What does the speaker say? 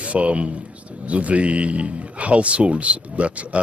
The households that are